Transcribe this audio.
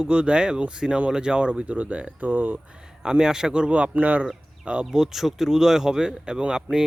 দেয় এবং সিনেমা হলে যাওয়ার ভিতরে দেয়। তো আমি আশা করব আপনার বোধ শক্তির উদয় হবে এবং আপনি।